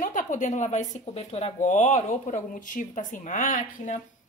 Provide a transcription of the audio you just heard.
Não tá podendo lavar esse cobertor agora, ou por algum motivo tá sem máquina,